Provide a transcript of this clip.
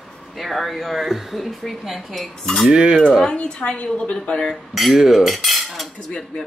There are your gluten-free pancakes. Yeah. Tiny, tiny little bit of butter. Yeah. Because we have